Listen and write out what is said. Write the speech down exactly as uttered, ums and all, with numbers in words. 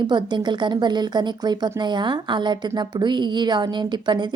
బొద్దింకలు కానీ బల్లులు కానీ ఎక్కువైపోతున్నాయా? అలాంటినప్పుడు ఈ ఆనియన్ టిప్ అనేది.